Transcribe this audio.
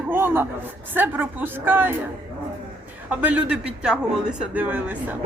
Гола, все пропускає. Аби люди підтягувалися, дивилися.